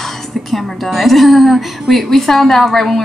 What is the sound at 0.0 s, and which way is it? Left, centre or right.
A woman's voice, centre.